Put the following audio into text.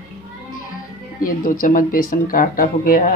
ये 2 चम्मच बेसन का आटा हो गया।